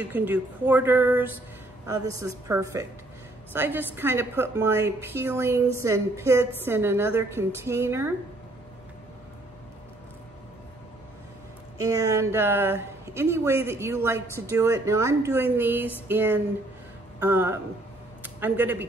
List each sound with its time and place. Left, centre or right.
0.0 s speech: centre
11.8 s speech: centre